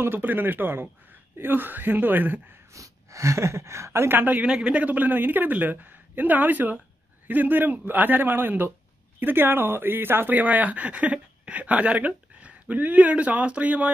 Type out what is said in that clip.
തുപ്പൽ തിന്നുന്ന ഇഷ്ടമാണോ? അയ്യോ, എന്തുവാ ഇത്? അതും കണ്ടോ, ഇവന്റെയൊക്കെ തുപ്പൽ തിന്നുന്നത് എനിക്കറിയത്തില്ല. എന്താവശ്യമാ ഇത്? എന്തുതരം ആചാരമാണോ എന്തോ? ഇതൊക്കെയാണോ ഈ ശാസ്ത്രീയമായ ആചാരങ്ങൾ? വലിയ ശാസ്ത്രീയമായ.